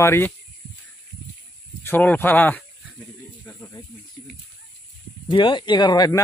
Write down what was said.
बारि सरलपारा बियो 11 राइट ना।